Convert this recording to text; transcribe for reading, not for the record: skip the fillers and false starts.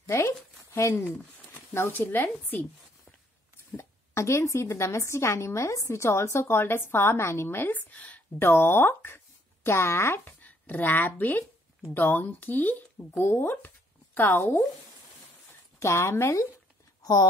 Right? Hen. Now children, see. Again see the domestic animals, which are also called as farm animals. Dog, cat, rabbit, donkey, goat, cow, camel, horse.